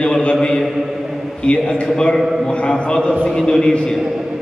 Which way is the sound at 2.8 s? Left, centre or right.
Left.